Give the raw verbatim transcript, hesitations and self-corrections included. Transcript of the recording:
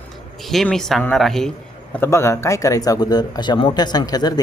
हे मी सांगणार आहे. आता बघा काय करायचं. अगोदर अशा मोठ्या संख्या जर.